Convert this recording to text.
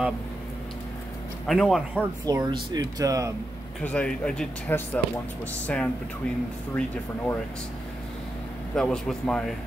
I know on hard floors, it because I did test that once with sand between three different Oreck. That was with my